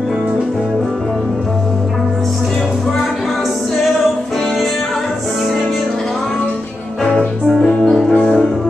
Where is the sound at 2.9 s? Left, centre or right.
Centre.